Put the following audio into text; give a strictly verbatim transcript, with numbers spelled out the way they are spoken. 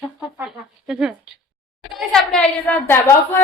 Guys, આપણે આવી ગયા ધાબા પર.